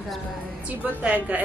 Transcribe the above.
Si Bottega.